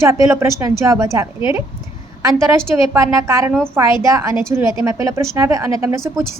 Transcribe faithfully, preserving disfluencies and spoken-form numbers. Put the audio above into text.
જો આ પહેલો પ્રશ્ન જવાબ જ આવે. રેડી? આંતરરાષ્ટ્રીય વેપારના કારણો, ફાયદા અને જરૂરિયાત, એમાં પહેલો પ્રશ્ન આવે અને તમને શું પૂછશે?